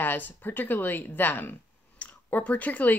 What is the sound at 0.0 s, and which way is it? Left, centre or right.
Speech, left.